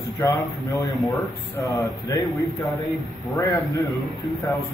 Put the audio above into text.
This is John from Ilium Works. Today we've got a brand new 2000.